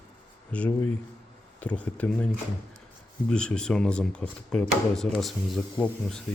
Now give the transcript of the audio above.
Живий, трохи темненький. Більше всього на замках. Тепер зараз він заклопнувся.